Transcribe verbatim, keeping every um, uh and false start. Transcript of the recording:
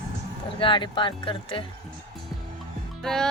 तर गाडी पार्क करते. तर.